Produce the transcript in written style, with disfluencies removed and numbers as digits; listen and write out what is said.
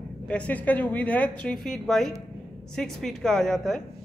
Passage का जो width है 3 feet by 6 feet का आ जाता है।